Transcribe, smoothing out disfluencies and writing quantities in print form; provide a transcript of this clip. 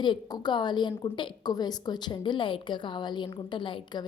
మీరు ఎక్కువ కావాలి అనుకుంటే ఎక్కువ వేసుకోవచ్చండి, లైట్గా కావాలి అనుకుంటే లైట్గా.